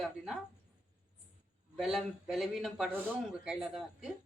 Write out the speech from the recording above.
அப்படின்னா பலவீனம் படுறதும் உங்கள் கையில் தான் இருக்குது.